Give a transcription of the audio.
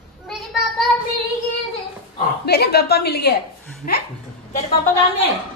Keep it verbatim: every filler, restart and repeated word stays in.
मेरे पापा मिल गए। मेरे पापा मिल गए हैं? तेरे पापा कहाँ गए?